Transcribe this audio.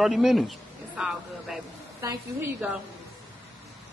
30 minutes. It's all good, baby. Thank you. Here you go.